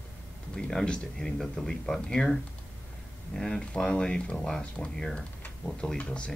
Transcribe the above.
Delete. I'm just hitting the delete button here. And finally, for the last one here, we'll delete those same.